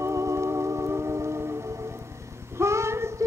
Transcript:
Hearts.